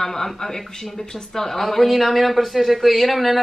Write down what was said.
A jako všichni by přestali. Ale oni nám jenom prostě řekli, jenom.